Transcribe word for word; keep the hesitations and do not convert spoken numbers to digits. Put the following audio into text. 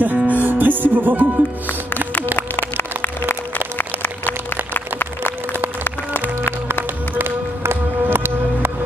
Спасибо вам.